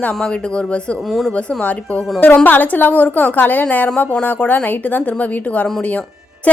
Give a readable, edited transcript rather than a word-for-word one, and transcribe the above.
அம்மா வீட்டுக்கு ஒரு பஸ்ஸு, 3 பஸ்ஸு மாறி போகணும். ரொம்ப அலைச்சலாகவும் இருக்கும். காலையில் நேரமாக போனால் கூட நைட்டு தான் திரும்ப வீட்டுக்கு வர முடியும்.